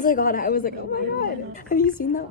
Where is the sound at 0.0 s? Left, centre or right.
Left.